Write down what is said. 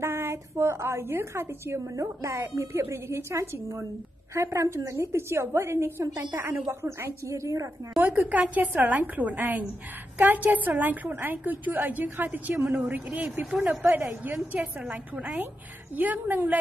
ដែលធ្វើឲ្យយើងក្លាយទៅជាមនុស្សដែលមានភាពរីករាយច្រើនជាងមុន។ ហើយ5ចំណុចនេះគឺជាអ្វីដែលនាងខ្ញុំតែងតែអនុវត្តខ្លួនឯងជារៀងរាល់ថ្ងៃ។ មួយគឺការចេះស្រឡាញ់ខ្លួនឯង។ ការចេះស្រឡាញ់ខ្លួនឯងគឺជួយឲ្យយើងក្លាយទៅជាមនុស្សរីករាយ ពីព្រោះនៅពេលដែលយើងចេះស្រឡាញ់ខ្លួនឯង យើងនឹងលែង